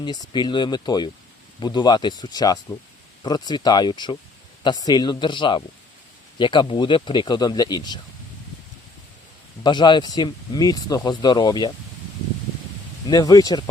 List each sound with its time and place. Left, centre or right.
0.0 s speech: centre
9.6 s speech: centre
13.1 s speech: centre